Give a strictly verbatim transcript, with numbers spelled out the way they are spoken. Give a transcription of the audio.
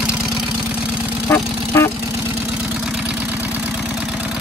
(no speech)